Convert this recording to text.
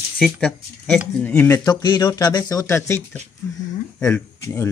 Cita. Y me toca ir otra vez a otra cita. El